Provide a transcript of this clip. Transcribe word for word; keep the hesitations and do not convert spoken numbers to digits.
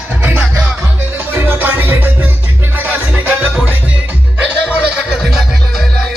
പകല് മുഴുവൻ പണിയെടുത്ത് കിട്ടുന്ന കാശിന് കള്ള് കുടിച്ച് എന്റെ മോളെ കട്ടത്തില്ല.